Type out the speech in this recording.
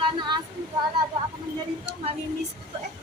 Ng aso, mag-aalaga ako ng ganito. Mamimiss ko to eh.